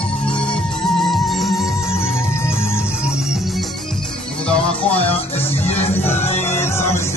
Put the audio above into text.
Thutha wa kwaya SDA nĩ service.